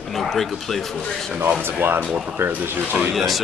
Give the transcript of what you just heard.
break a play for us. And the offensive line more prepared this year too? Oh, yes,